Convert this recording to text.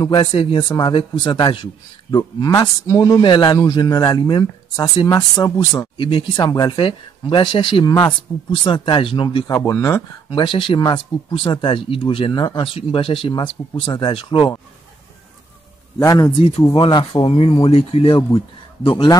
Nou pral sèvi ansanm avèk pousantaj yo. Donk, mas monomè la nou jwenn nan la li menm, sa se mas 100%. Ebyen, kisa m pral fè? M pral chèche mas pou pousantaj nonb de kabòn nan, m pral chèche mas pou pousantaj idwojèn nan, answit m pral chèche mas pou pousantaj klò. La nou di, trouvons la formule moléculaire brute. Donk la.